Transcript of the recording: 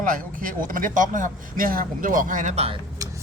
ไหร่โอเคโอ้แต่มันได้ต็อกนะครับเนี่ยฮะผมจะบอกให้นะต่าย